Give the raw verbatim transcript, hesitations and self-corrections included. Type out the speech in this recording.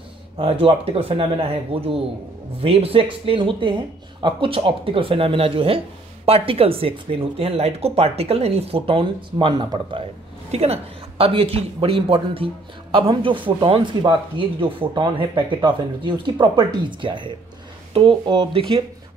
जो optical phenomena है वो जो वेव से एक्सप्लेन होते हैं और कुछ ऑप्टिकल फिनोमेना जो है पार्टिकल से एक्सप्लेन होते हैं। लाइट को पार्टिकल यानी फोटॉन मानना पड़ता है, ठीक है ना। अब ये चीज़ बड़ी इंपॉर्टेंट थी। अब हम जो फोटॉन्स की बात किए, जो फोटॉन है packet of energy, उसकी प्रॉपर्टीज़ क्या है। तो देखिए।